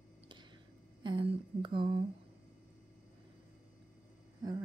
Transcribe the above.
And go.